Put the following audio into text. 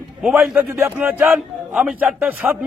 মোবাইলটা যদি আপনারা চান, আমি 4টা 7।